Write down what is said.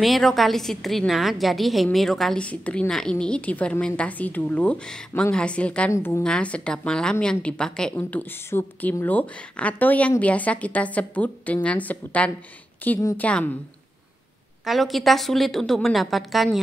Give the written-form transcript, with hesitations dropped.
Hemerocallis citrina. Jadi Hemerocallis citrina ini difermentasi dulu menghasilkan bunga sedap malam yang dipakai untuk sup kimlo atau yang biasa kita sebut dengan sebutan kincam. Kalau kita sulit untuk mendapatkannya,